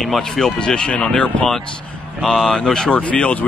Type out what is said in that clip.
Much field position on their punts, no short fields.